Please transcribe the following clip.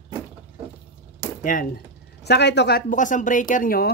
Yan. Saka ito, kahit bukas ang breaker nyo,